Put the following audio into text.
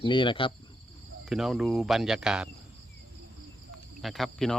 นี่นะครับ พี่น้องดูบรรยากาศ นะครับพี่น้อง